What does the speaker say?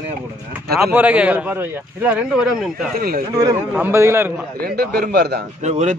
40 ரூபா கேட்குறேன். இல்ல ரெண்டு ஒரே மீன் தான். 50 கிலோ இருக்குமா? ரெண்டும் பெரும்பார் தான்.